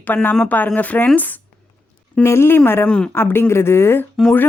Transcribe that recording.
பண்ணாமல் பாருங்கள் ஃப்ரெண்ட்ஸ். நெல்லி மரம் அப்படிங்கிறது முழு